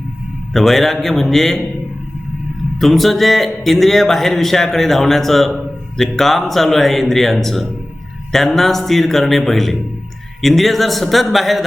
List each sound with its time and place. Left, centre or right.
0.5 s speech: centre
2.7 s speech: centre